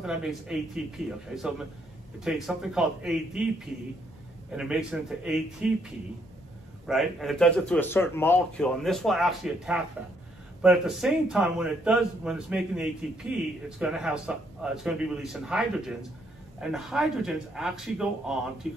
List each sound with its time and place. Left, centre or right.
0.0 s a man's voice: centre
6.9 s a man's voice: centre